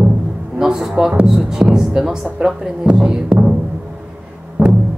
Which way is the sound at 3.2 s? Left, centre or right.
Right.